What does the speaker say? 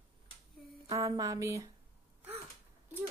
And Mommy. You.